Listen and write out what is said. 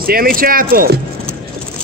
Stanley Chapel.